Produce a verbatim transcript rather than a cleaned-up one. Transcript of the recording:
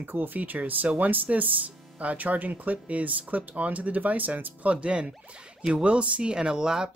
Cool features. So once this uh, charging clip is clipped onto the device and it's plugged in, you will see an elapsed